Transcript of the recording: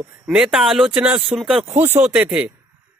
नेता आलोचना सुनकर खुश होते थे।